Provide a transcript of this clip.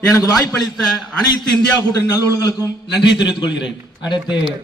எனக்கு வாய்ப்பளித்த அனைத்து இந்தியா கூட்டணி நல்லுள்ளங்களுக்கும் நன்றி தெரிவித்துக் கொள்கிறேன். அடுத்து.